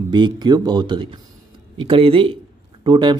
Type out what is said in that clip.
B cube అవుతుంది. ఇక్కడ ఇది 2 టైమ్స్.